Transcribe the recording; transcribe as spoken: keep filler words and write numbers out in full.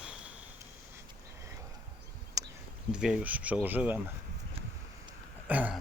Dwie już przełożyłem.